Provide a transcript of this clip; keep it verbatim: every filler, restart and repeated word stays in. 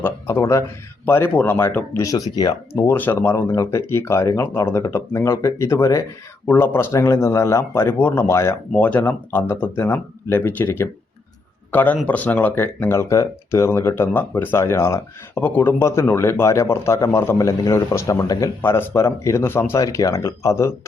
അതുകൊണ്ട് പരിപൂർണമായിട്ടും വിശ്വസിക്കുക. നൂറ് ശതമാനവും നിങ്ങൾക്ക് ഈ കാര്യങ്ങൾ നടന്നു കിട്ടും. നിങ്ങൾക്ക് ഇതുവരെ ഉള്ള പ്രശ്നങ്ങളിൽ നിന്നെല്ലാം പരിപൂർണമായ മോചനം അന്നത്തെ ദിനം ലഭിച്ചിരിക്കും. കടൻ പ്രശ്നങ്ങളൊക്കെ നിങ്ങൾക്ക് തീർന്നു കിട്ടുന്ന ഒരു സാഹചര്യമാണ്. അപ്പോൾ കുടുംബത്തിനുള്ളിൽ ഭാര്യ ഭർത്താക്കന്മാർ തമ്മിൽ എന്തെങ്കിലും ഒരു പ്രശ്നമുണ്ടെങ്കിൽ പരസ്പരം ഇരുന്ന് സംസാരിക്കുകയാണെങ്കിൽ അത്.